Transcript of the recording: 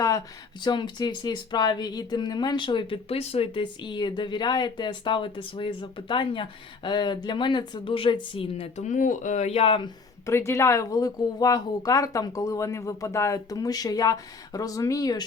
В цій всій справі, і тим не менше ви підписуєтесь і довіряєте, ставите свої запитання. Для мене це дуже цінне. Тому я приділяю велику увагу картам, коли вони випадають, тому що я розумію,